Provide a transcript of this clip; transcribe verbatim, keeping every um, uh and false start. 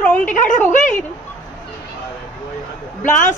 रोंगटे खड़े हो गए। ब्लास्ट।